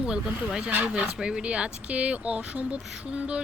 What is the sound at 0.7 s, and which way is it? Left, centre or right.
Speech, right.